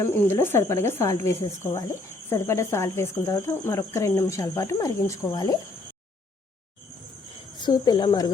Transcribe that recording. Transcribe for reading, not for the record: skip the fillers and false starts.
ఇందులో సరిపడగా సాల్ట్ వేసేసుకోవాలి. సరిపడా సాల్ట్ వేసుకున్న తర్వాత మరొక 2 నిమిషాల పాటు మరిగించుకోవాలి. సూప్ ఇలా.